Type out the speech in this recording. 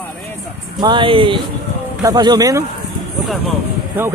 Mas dá pra fazer o menos? Não.